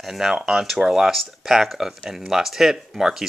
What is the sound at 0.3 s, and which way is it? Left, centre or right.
Speech, centre.